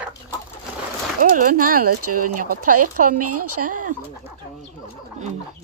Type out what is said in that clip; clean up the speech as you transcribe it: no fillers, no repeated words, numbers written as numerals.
Ôi lớn ha là chữ nhỏ có thấy không mẹ sao? Ừ.